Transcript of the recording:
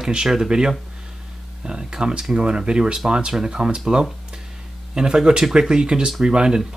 And share the video. Comments can go in a video response or in the comments below. And if I go too quickly, you can just rewind and